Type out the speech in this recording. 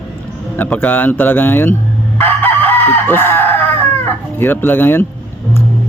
Napaka ano talaga ngayon. Pitos. Hirap talaga ngayon.